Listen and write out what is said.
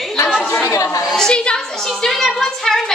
She does. She's doing everyone's hair and